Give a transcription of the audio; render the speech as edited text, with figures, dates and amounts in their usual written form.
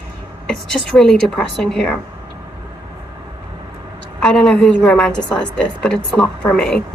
It's just really depressing here. I don't know who's romanticised this, but it's not for me.